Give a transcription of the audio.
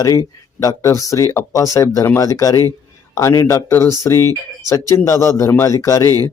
Doctor Shri Appasaheb Dharmadhikari आणि doctor Shri सचिनदादा Dharmadhikari.